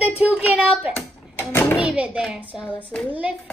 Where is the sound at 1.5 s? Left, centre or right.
Left.